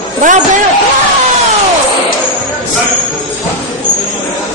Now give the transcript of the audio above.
Va bene.